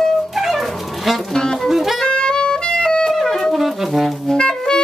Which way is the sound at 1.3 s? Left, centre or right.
Centre.